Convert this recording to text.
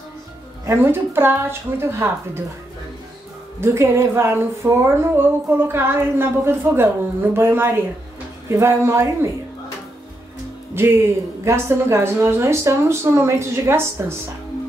É muito prático, muito rápido do que levar no forno ou colocar na boca do fogão, no banho-maria, que vai 1h30 de gastando gás. Nós não estamos no momento de gastança.